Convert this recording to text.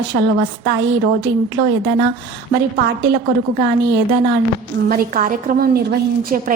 అవకాశాలు వస్తాయి. ఈరోజు ఇంట్లో ఏదైనా మరి పార్టీల కొరకు కానీ ఏదైనా మరి కార్యక్రమం నిర్వహించే.